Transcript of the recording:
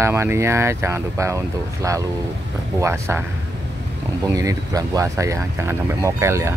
Mania, jangan lupa untuk selalu berpuasa. Mumpung ini di bulan puasa ya, jangan sampai mokel ya.